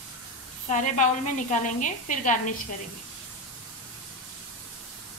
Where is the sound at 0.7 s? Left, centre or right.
Centre.